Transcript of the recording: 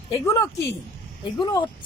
এগুলো কি? এগুলো হচ্ছে।